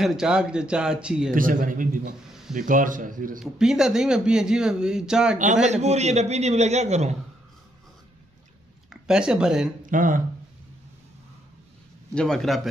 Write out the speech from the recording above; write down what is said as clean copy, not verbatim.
यार, चाह चाह अच्छी है। किसे का नहीं भाई, बेकार चाय सीरियस। पींदा नहीं मैं पिए जी चाह। हाँ, मजबूरी है, पीनी, मैं क्या करूं? पैसे भरे। हाँ। जमा करा।